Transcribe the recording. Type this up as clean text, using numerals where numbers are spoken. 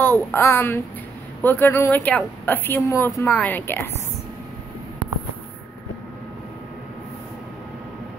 We're gonna look at a few more of mine, I guess.